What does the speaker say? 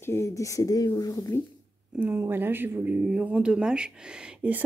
Qui est décédé aujourd'hui. Donc voilà, j'ai voulu lui rendre hommage. Et ça,